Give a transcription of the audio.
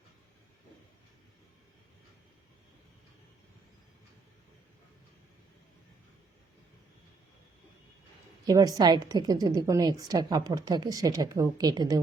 এবার সাইড থেকে যদি কোনো এক্সট্রা কাপড় থাকে সেটাকেও কেটে দেব।